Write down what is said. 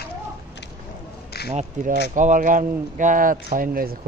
माथितिर कभर गार्डका छैन रहेछ।